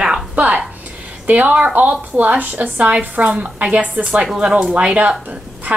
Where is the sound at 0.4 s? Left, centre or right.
Right.